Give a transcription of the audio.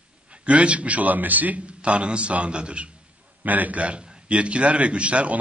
Göğe çıkmış olan Mesih, Tanrı'nın sağındadır. Melekler, yetkiler ve güçler ona